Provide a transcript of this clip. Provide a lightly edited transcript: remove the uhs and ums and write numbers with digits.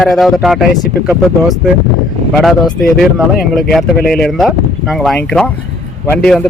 வேறு ஏதாவது Tata ace pickup, தோஸ்து, படா தோஸ்து எது இருந்தாலும் எங்களுக்கு ஏற்ற விலையில் இருந்தால் நாங்கள் வாங்கிக்கிறோம். வண்டி வந்து.